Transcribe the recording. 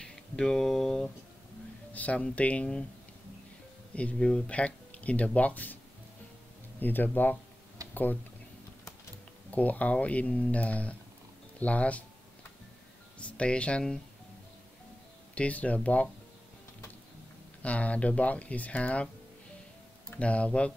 Do something, it will pack in the box. In the box go out in the last station. This the box. The box is have the work.